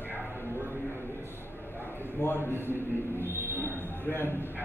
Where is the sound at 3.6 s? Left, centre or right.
Left.